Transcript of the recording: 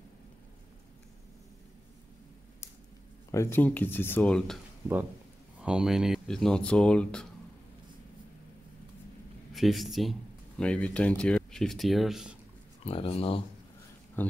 I think it is old, but how many is not old? 50, maybe 20 years, 50 years, I don't know. And